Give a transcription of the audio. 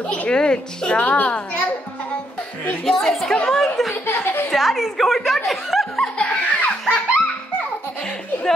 Good job. He says, come on, Daddy's going down.